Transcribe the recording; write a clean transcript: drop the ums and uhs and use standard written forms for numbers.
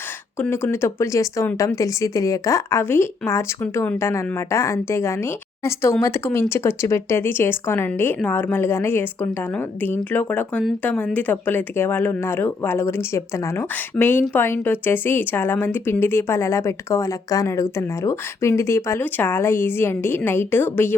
కొన్ని కొన్ని తప్పులు చేస్తూ ఉంటాం తెలిసి తెలియక, అవి మార్చుకుంటూ ఉంటాను అనమాట. అంతేగాని స్తోమతకు మించి ఖర్చు పెట్టేది చేసుకోనండి, నార్మల్గానే చేసుకుంటాను. దీంట్లో కూడా కొంతమంది తప్పులు ఎతికే వాళ్ళు ఉన్నారు, వాళ్ళ గురించి చెప్తున్నాను. మెయిన్ పాయింట్ వచ్చేసి చాలామంది పిండి దీపాలు ఎలా పెట్టుకోవాలక్క అని అడుగుతున్నారు. పిండి దీపాలు చాలా ఈజీ అండి. నైట్ బియ్యం